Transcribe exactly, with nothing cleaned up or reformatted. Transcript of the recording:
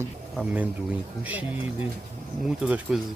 Amendoim com chile, muitas das coisas.